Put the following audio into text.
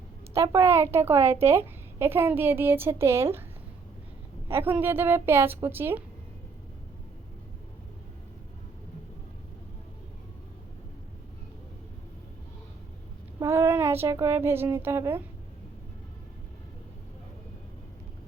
তারপরে একটা কড়াইতে এখানে দিয়ে দিয়েছে তেল। এখন দিয়ে দেবে পেঁয়াজ কুচি। ভালোভাবে নাড়াচাড়া করে ভেজে নিতে হবে।